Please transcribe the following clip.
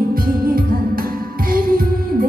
비가 내리네.